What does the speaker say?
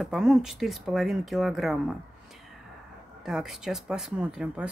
По-моему, 4,5 килограмма. Так, сейчас посмотрим.